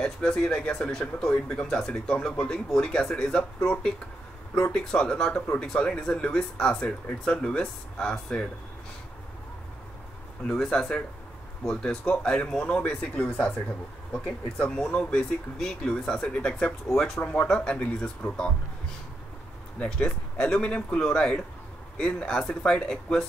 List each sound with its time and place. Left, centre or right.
0.0 s speech: centre
4.7 s speech: centre
10.4 s speech: centre
17.2 s speech: left
19.8 s speech: centre